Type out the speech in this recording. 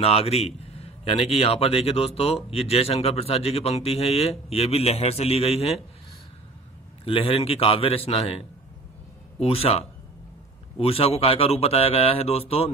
नागरी, यानी कि यहाँ पर देखिए दोस्तों, ये जयशंकर प्रसाद जी की पंक्ति है, ये भी लहर से ली गई है। लहर इनकी काव्य रचना है। उषा, उषा को काय का रूप बताया गया है दोस्तों?